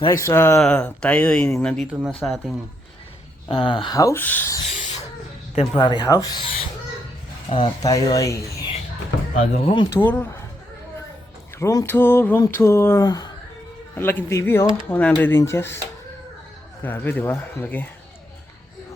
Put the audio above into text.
Guys, tayo ay nandito na sa ating house, temporary house. Tayo ay mag room tour. Room tour, room tour. Ang laking TV oh, 100 inches. Grabe, di ba? Laki.